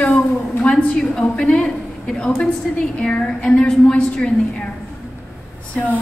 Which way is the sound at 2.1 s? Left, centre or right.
Centre.